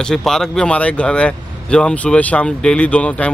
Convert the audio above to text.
ऐसे पार्क भी हमारा एक घर है, जब हम सुबह शाम डेली दोनों टाइम।